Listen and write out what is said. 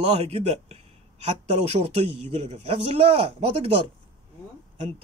والله كده، حتى لو شرطي يقول لك في حفظ الله ما تقدر. انت.